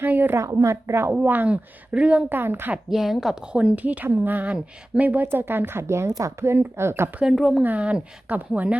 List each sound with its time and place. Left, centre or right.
0.0 s speech: right
0.3 s speech: right
1.2 s speech: right
2.3 s speech: right
2.9 s speech: centre
3.5 s speech: centre
4.0 s speech: right
5.9 s speech: right
7.6 s speech: right